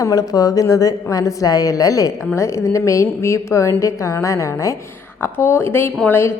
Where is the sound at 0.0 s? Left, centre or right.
Left.